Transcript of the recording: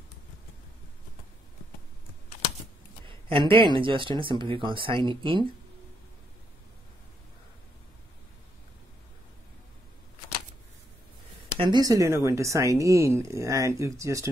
And then just simply click on sign in, and this will going to sign in, and you just